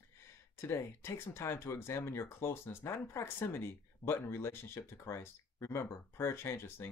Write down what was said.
Today, take some time to examine your closeness, not in proximity, but in relationship to Christ. Remember, prayer changes things.